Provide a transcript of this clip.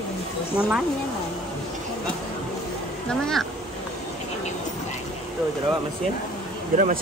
Namanya lah. Namanya? Tu jerawat mesin. Jerawat mesin.